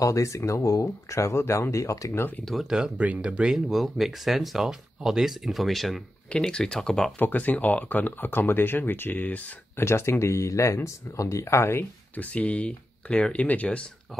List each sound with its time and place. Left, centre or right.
0.0 s speech: left
2.4 s speech: centre
3.2 s speech: centre
3.5 s speech: centre
6.3 s speech: centre
7.2 s speech: left
9.8 s speech: left
12.2 s speech: left